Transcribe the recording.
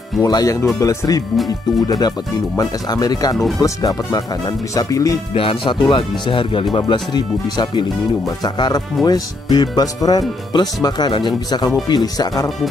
Mulai yang 12.000 itu udah dapat minuman es americano plus dapat makanan bisa pilih. Dan satu lagi seharga 15.000 bisa pilih minuman sakarepmu wes, bebas friend. Plus makanan yang bisa kamu pilih sakarepmu.